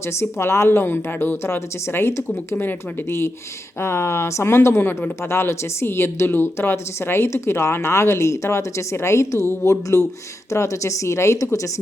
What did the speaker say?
వచ్చేసి పొలాల్లో ఉంటాడు. తర్వాత వచ్చేసి రైతుకు ముఖ్యమైనటువంటిది సంబంధం ఉన్నటువంటి పదాలు వచ్చేసి ఎద్దులు. తర్వాత వచ్చేసి రైతుకి నాగలి. తర్వాత వచ్చేసి రైతు ఒడ్లు. తర్వాత వచ్చేసి రైతుకు వచ్చేసి.